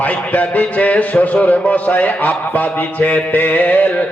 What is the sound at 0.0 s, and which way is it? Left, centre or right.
A man's voice, left.